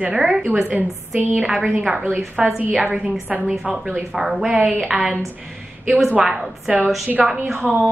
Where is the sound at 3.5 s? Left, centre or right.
Right.